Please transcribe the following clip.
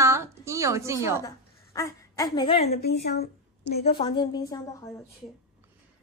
应有尽有。的。哎哎，每个人的冰箱，每个房间冰箱都好有趣。